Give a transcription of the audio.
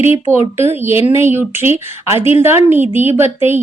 போட்டு எண்ணெயூற்றி அதில்தான் நீ தீபத்தை